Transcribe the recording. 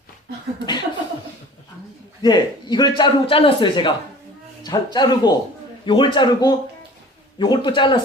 네, 이걸 자르고 잘랐어요, 제가. 자르고, 요걸 자르고, 요걸 또 잘랐어요.